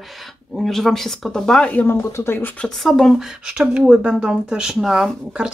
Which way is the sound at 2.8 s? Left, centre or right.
Centre.